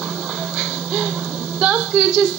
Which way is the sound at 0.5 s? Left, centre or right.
Centre.